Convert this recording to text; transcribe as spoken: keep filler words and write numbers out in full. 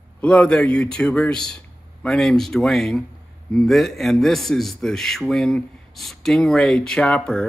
Hello there, YouTubers. My name's Dwayne, and this is the Schwinn Stingray Chopper.